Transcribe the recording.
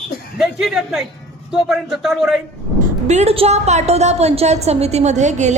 लेखी देत नाही तोपर्यंत चालू राहील. बीडच्या पाटोदा पंचायत समितीमध्ये गेल्या